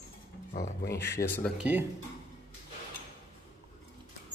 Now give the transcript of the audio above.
Olha lá, vou encher essa daqui.